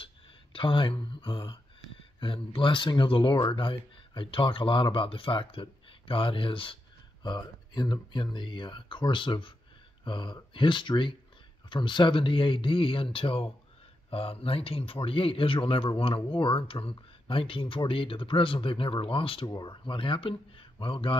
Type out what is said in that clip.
Time and blessing of the Lord. I talk a lot about the fact that God has, in the course of history, from 70 AD until 1948, Israel never won a war. And from 1948 to the present, they've never lost a war. What happened? Well, God